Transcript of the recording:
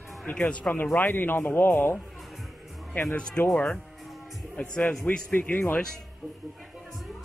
Because from the writing on the wall and this door, it says, "We speak English."